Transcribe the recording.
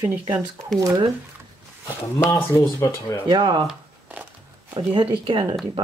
Finde ich ganz cool. Aber maßlos überteuert. Ja. Aber die hätte ich gerne, die